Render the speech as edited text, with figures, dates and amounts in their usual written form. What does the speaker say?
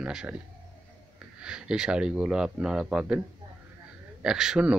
শাড়ি। এই শাড়িগুলো আপনারা পাবেন 190।